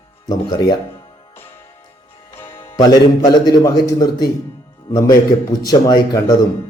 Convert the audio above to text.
നമുക്കറിയാം. പലരും പലതിലും അകറ്റി നിർത്തി നമ്മയൊക്കെ പുച്ഛമായി കണ്ടതും.